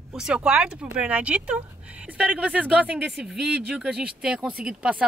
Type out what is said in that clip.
O seu quarto pro Bernardito. Espero que vocês gostem desse vídeo, que a gente tenha conseguido passar